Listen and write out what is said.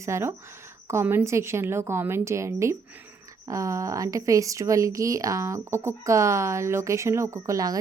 చేశారో కామెంట్ సెక్షన్లో కామెంట్ చేయండి. అంటే ఫెస్టివల్కి ఒక్కొక్క లొకేషన్లో ఒక్కొక్కలాగా.